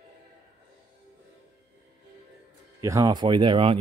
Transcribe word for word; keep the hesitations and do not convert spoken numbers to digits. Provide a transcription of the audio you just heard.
You're halfway there, aren't you?